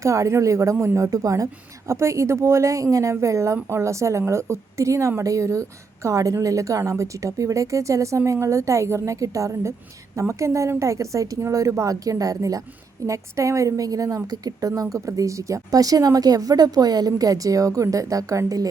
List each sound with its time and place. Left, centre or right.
0.0 s a woman's voice: right